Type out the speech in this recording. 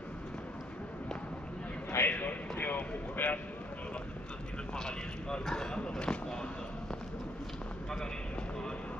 Zum Teil läuft hier hochwärts, was ist das hier eine Parallelstraße zur anderen Straße? Margaretenstraße.